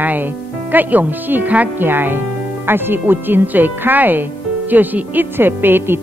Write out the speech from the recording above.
的，佮用四跤行的，抑是有真济跤的，就是一切爬伫。